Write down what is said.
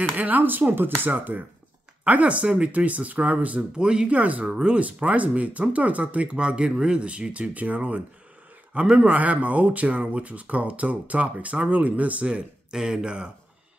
And I just want to put this out there. I got 73 subscribers, and boy, you guys are really surprising me. Sometimes I think about getting rid of this YouTube channel, and I remember I had my old channel, which was called Total Topics. I really miss it. And